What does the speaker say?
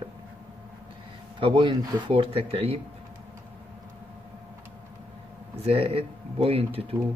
ف 0.4 تكعيب زائد 0.2.